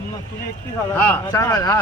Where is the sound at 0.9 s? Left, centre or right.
Centre.